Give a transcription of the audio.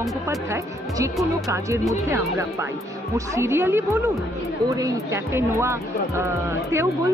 গঙ্গোপাধ্যায় যে কোনো কাজের মধ্যে আমরা পাই। ওর সিরিয়ালই বলুন, ওর এই ক্যাফে নোয়া তেও বলুন।